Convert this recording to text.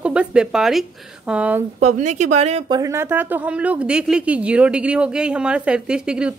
को बस व्यापारिक पवने के बारे में पढ़ना था, तो हम लोग देख ले कि 0 डिग्री हो गया, हमारा 37 डिग्री।